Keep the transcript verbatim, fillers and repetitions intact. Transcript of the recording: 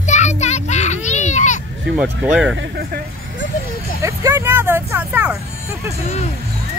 Too much glare. It's good now though, it's not sour.